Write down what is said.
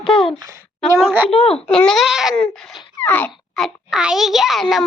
ನಿಮಗ ನಿನಗ ಆಯಿಗೆ ನಮ್ಮ.